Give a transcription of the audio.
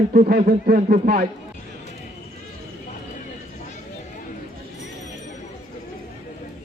2025.